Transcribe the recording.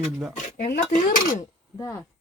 ഇല്ല. എണ്ണ തീർന്നു. ഇതാ.